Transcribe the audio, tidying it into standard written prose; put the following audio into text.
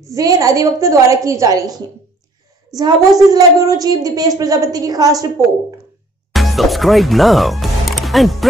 जैन अधिवक्ता द्वारा की जा रही है। झाबुआ से जिला ब्यूरो चीफ दीपेश प्रजापति की खास report. Subscribe now and